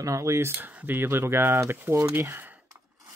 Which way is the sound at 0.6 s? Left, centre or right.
Right.